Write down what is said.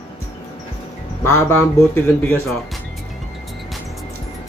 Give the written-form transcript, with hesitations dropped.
Mahaba ang butil ng bigas, oh.